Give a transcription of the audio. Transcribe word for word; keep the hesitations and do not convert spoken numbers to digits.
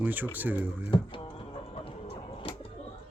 Çok seviyor bu ya.